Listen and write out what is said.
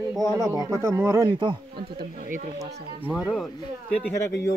पहला भएको त मरो नि त। अन्त त यत्रो वर्ष। मरो त्यतिखेरको यो।